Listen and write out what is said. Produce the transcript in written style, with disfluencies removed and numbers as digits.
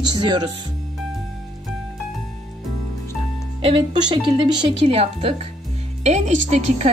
Çiziyoruz. Evet, bu şekilde bir şekil yaptık. En içteki